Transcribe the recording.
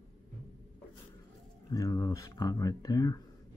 We have a little spot right there.